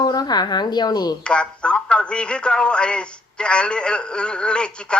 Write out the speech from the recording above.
เนาะค่ะ หางเดียวนี่ ครับ 294 คือเก่า ไอ้เลขที่กล